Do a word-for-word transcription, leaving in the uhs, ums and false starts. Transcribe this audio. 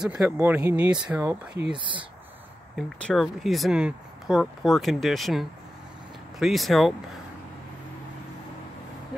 He's a pit bull. He needs help. He's in terrible. He's in poor, poor condition. Please help.